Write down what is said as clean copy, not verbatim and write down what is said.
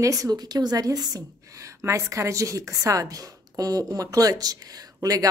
Nesse look aqui eu usaria assim, mais cara de rica, sabe? Como uma clutch. O legal.